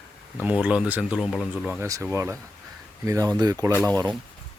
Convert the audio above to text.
நம்ம ஊரில் வந்து செந்துளம்பழம்னு சொல்லுவாங்க, செவ்வாழை. இனி தான் வந்து குலைலாம் வரும்.